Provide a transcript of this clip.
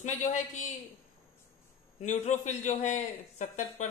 उसमें जो है कि न्यूट्रोफिल जो है 70।